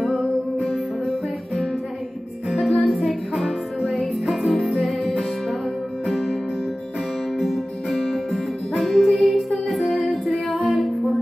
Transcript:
Oh, for the wrecking days, Atlantic castaways, cuttlefish bone. Lundy to the lizard, to the Isle of Wight.